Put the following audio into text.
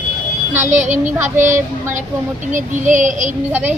নাহলে এমনিভাবে মানে প্রমোটিংয়ে দিলে এমনিভাবে।